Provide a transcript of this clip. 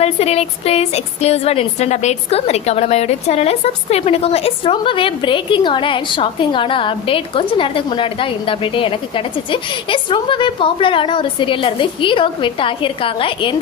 Serial express exclusive and instant அப்டேட்ஸ்க்கு மறக்காம நம்ம YouTube சேனலை சப்ஸ்கிரைப் பண்ணிக்கோங்க. எஸ், ரொம்பவே பிரேக்கிங்கான அண்ட் ஷாக்கிங்கான அப்டேட். கொஞ்ச நேரத்துக்கு முன்னாடி தான் இந்த அப்டேட்டே எனக்கு கிடைச்சிச்சு. எஸ், ரொம்பவே பாப்புலரான ஒரு சீரியல்ல இருந்து ஹீரோ குவிட் ஆகியிருக்காங்க. எந்த